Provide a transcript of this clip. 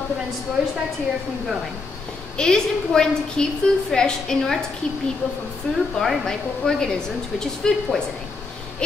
Prevent spoilage bacteria from growing. It is important to keep food fresh in order to keep people from foodborne microorganisms, which is food poisoning.